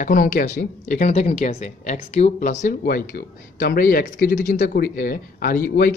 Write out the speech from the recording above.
এখন অঙ্কে আসি। এখানে দেখেন কি আছে, এক্স কিউব প্লাসের ওয়াই কিউব। তো আমরা এই এক্সকে যদি চিন্তা করি এ, আর এই ওয়াইকে।